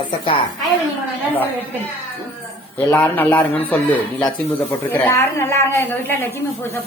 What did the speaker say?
சக்கா, எல்லாரும் நல்லா இருங்கன்னு சொல்லு. நீ லட்சுமி பூஜை போட்டிருக்கிற. எல்லாரும் நல்லா இருங்க. எங்க வீட்டுல லட்சுமி பூஜை.